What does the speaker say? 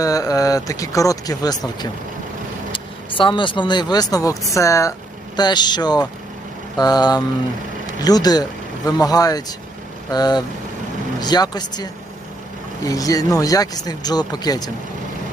Такі короткі висновки. Саме основний висновок — це те, що люди вимагають якості і, ну, якісних бджолопакетів.